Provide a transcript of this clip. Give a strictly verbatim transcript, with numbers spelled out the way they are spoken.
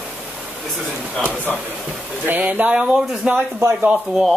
This isn't, no, it's not good. And I almost just knocked the bike off the wall.